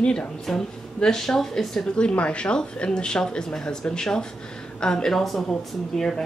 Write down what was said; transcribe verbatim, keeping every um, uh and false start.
You down some. This shelf is typically my shelf, and this shelf is my husband's shelf. Um, it also holds some beer back.